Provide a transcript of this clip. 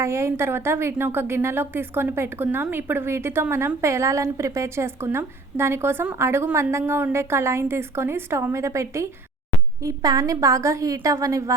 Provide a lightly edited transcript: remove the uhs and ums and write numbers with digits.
Fry అయిన తర్వాత వీటిని ఒక గిన్నెలోకి తీసుకొని పెట్టుకుందాం. ఇప్పుడు వీటితో మనం పేలాలను ప్రిపేర్ చేసుకుందాం. దానికోసం అడుగు మందంగా ఉండే కళాయిని తీసుకొని స్టవ్ మీద పెట్టి ఈ ప్యాన్ని బాగా హీట్ అవ్వనివ్వాలి.